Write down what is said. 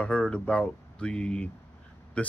I heard about the